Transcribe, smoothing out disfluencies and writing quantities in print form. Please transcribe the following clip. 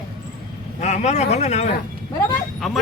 હા, અમારો ભલે ને આવે. બરાબર.